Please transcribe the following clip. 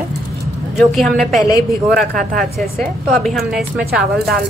जो कि हमने पहले ही भिगो रखा था अच्छे से। तो अभी हमने इसमें चावल डाल।